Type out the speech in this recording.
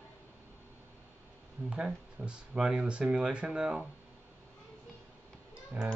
Okay, so it's running the simulation now. And